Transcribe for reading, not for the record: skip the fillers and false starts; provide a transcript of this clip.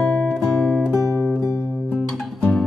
(no speech)